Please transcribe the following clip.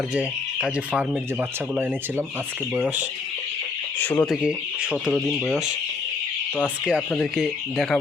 যে কাজী ফার্মের যে বাচ্চাগুলো এনেছিলাম, আজকে বয়স 16 থেকে 17 দিন বয়স। তো আজকে আপনাদেরকে দেখাবো।